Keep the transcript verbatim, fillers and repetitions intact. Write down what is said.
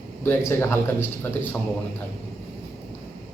দু এক জায়গায় হালকা বৃষ্টিপাতের সম্ভাবনা থাকবে।